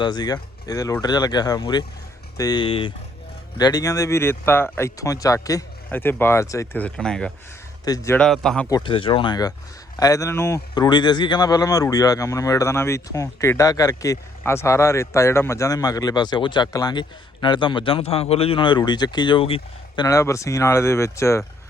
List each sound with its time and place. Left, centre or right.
0.0 s a man's voice: centre
8.7 s speech: centre